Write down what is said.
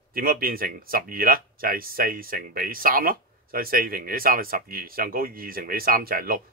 點樣變成12咧？就係4乘比3咯。所以4乘比3係12，上高2乘比3就係6。